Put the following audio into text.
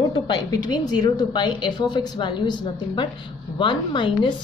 To pi, between 0 to pi, f of x value is nothing but 1 minus